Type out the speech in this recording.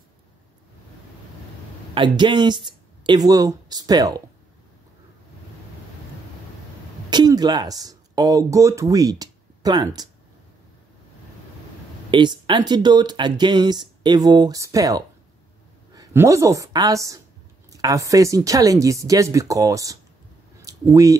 Against evil spell. King glass or goatweed plant is antidote against evil spell. Most of us are facing challenges just because we